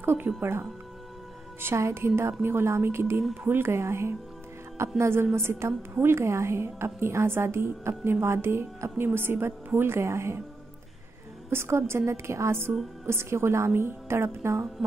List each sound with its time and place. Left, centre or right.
0.0 s music: right
0.4 s a woman's voice: right
11.5 s a woman's voice: right